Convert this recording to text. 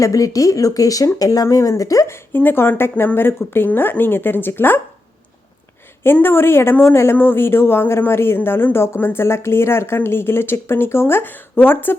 Availability, location எல்லாமே வந்துட்டு இந்த காண்டாக்ட் நம்பரை கூப்பிட்டிங்கன்னா நீங்கள் தெரிஞ்சுக்கலாம். எந்த ஒரு இடமோ நிலமோ வீடோ வாங்குற மாதிரி இருந்தாலும் டாக்குமெண்ட்ஸ் எல்லாம் கிளியராக இருக்கான்னு லீகலாக செக் பண்ணிக்கோங்க. வாட்ஸ்அப்.